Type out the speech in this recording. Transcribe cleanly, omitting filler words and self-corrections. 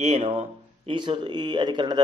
ಏನು? ಈ ಅಧಿಕರಣದ.